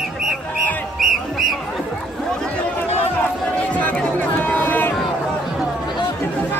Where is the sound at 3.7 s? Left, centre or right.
Centre.